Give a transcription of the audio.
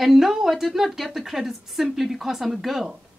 And no, I did not get the credit simply because I'm a girl.